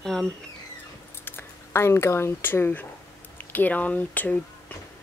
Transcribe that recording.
I'm going to get on to